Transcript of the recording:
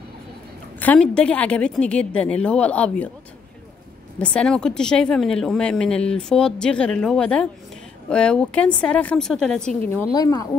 خامة داجي عجبتني جدا اللي هو الأبيض، بس أنا ما كنتش شايفه من الفوط دي غير اللي هو ده، وكان سعرها 35 جنيه. والله معقول.